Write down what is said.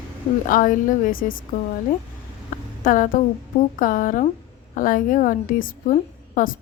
ఆయిల్లో వేసేసుకోవాలి. తర్వాత ఉప్పు, కారం, అలాగే 1 టీ స్పూన్ పసుపు.